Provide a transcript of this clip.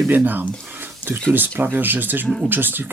Nam, Ty, który sprawiasz, że jesteśmy uczestnikami.